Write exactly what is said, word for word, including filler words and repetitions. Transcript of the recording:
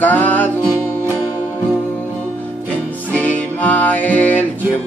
Encima él llevó.